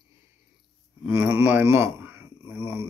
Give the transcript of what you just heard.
My mom.